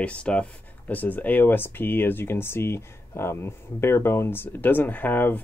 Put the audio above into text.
Stuff. This is AOSP, as you can see, bare bones. It doesn't have